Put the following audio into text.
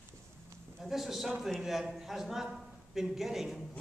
Now, this is something that has not been getting